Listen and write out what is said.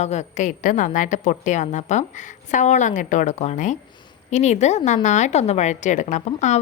ഒക്കെ ഇട്ട് നന്നായിട്ട് പൊട്ടി വന്നപ്പം സവോള അങ്ങ് ഇട്ട് കൊടുക്കുവാണേ. ഇനി ഇത് നന്നായിട്ടൊന്ന് വഴറ്റിയെടുക്കണം. അപ്പം ആ.